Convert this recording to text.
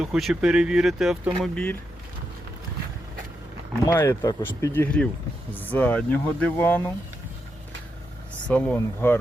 Хоче перевірити автомобіль. Має також підігрів заднього дивану. Салон в гарному.